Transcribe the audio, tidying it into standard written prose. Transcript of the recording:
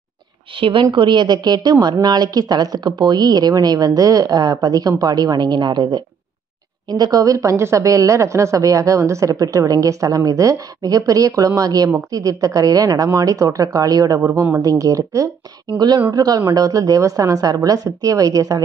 சிவன் கூறியதை கேட்டு மறுநாளைக்கு ஸ்தலத்துக்கு போய் இறைவனை வந்து பதிகம் பாடி வணங்கினார். இது இந்த கோவில் பஞ்சசபையில் ரத்ன சபையாக வந்து சிறப்பிட்டு விளங்கிய ஸ்தலம் இது. மிகப்பெரிய குளமாகிய முக்தி தீர்த்தக்கரையில் நடமாடி தோற்ற காளியோட உருவம் வந்து இங்கே இருக்குது. இங்குள்ள நூற்றுக்கால் மண்டபத்தில் தேவஸ்தானம் சார்பில் சித்திய வைத்தியசாலை.